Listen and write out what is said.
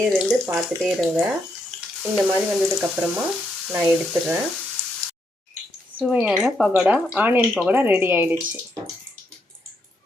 இருந்து பார்த்துட்டே இருங்க. இந்த மாதிரி வந்ததுக்கப்புறமா நான் எடுத்துடுறேன். சுவையான பகோடா, ஆனியன் பகோடா ரெடி ஆயிடுச்சு.